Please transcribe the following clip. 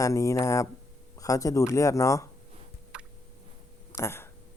อันนี้นะครับ เขาจะดูดเลือดเนาะ อ่ะ